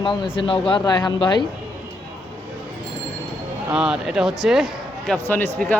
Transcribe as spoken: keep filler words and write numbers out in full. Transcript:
মাল নিয়েছে নওগাঁর রায়হান ভাই। আর এটা হচ্ছে ক্যাপসন স্পিকার।